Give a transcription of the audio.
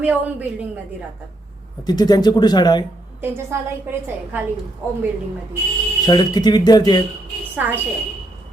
आम्ही ओम बिल्डिंगमध्ये राहतात. तिथे त्यांची कुठे शाळा आहे? त्यांच्या शाळा इकडेच आहे, खाली ओम बिल्डिंगमध्ये. शाळेत किती विद्यार्थी आहेत? 600 आहे.